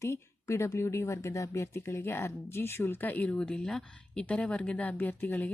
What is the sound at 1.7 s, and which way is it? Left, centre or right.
Speech, left.